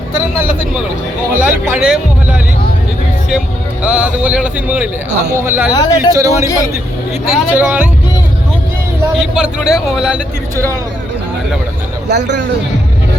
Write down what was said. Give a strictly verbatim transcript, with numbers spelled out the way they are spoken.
അത്ര നല്ല സിനിമകൾ. മോഹൻലാൽ, പഴയ മോഹൻലാൽ, ഈ ദൃശ്യം, ആ, അതുപോലെയുള്ള സിനിമകളില്ലേ, ആ മോഹൻലാലിന്റെ തിരിച്ചുവരവാണ് ഈ പടത്തിൽ. ഈ തിരിച്ചുവരവാണ് ഈ പടത്തിലൂടെ മോഹൻലാലിന്റെ തിരിച്ചുവരവാണ്. നല്ല പടം, നല്ല പടം. ലാലേട്ടനുണ്ട്.